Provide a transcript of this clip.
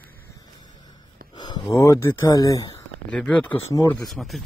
Вот детали. Лебедка с морды, смотрите.